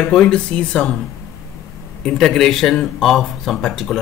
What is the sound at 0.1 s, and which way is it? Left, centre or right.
Speech, centre.